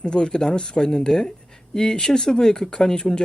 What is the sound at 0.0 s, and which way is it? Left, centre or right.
Speech, left.